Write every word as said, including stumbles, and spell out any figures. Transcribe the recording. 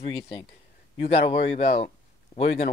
Everything. You gotta worry about where you're gonna